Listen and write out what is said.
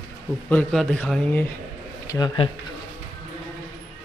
ऊपर का दिखाएंगे क्या है।